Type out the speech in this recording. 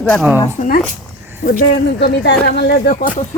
আছে না ওদের জমিদার আমলে যে কত।